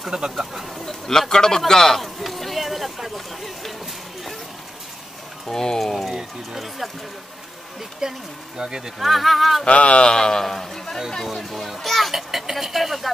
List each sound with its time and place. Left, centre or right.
0.1 s speech: right
0.7 s a man's voice: centre
2.0 s a sound: centre
5.5 s a man's voice: centre
5.8 s speech: centre
8.0 s speech: right
9.0 s speech: centre
9.7 s speech: left
10.0 s a man's voice: left
10.4 s a man's voice: centre
11.5 s a child's voice: centre
12.2 s speech: centre